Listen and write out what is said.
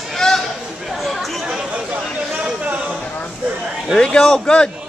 There you go. Good.